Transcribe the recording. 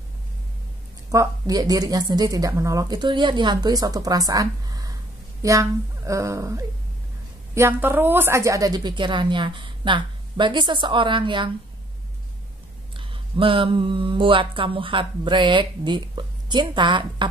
Kok dia dirinya sendiri tidak menolong? Itu dia dihantui suatu perasaan yang terus aja ada di pikirannya. Nah, bagi seseorang yang membuat kamu heartbreak di cinta,